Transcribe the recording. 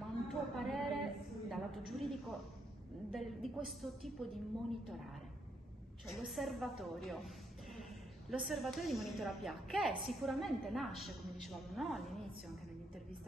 Ma un tuo parere dal lato giuridico di questo tipo di monitorare, cioè l'osservatorio di Monitora PA, che sicuramente nasce, come dicevamo, no, all'inizio anche nell'intervista.